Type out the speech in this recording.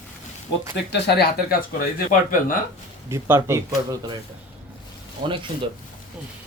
প্রত্যেকটা শাড়ি হাতের কাজ করা। এই যে পার্পল না? Deep purple. Deep purple colour, এটা অনেক সুন্দর।